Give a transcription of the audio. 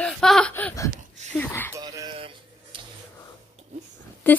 This.